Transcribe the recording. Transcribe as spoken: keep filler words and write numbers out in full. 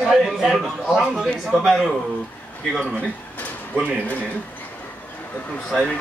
सुन्नु न, तपाईँहरू के गर्नु भने बोल्ने होइन नि, होइन, एकदम साइलेन्ट।